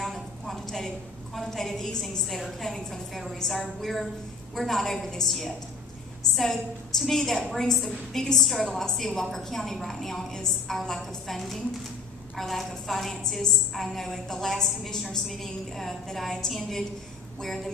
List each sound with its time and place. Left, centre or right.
0.0 s a woman's voice: centre
8.2 s a woman's voice: centre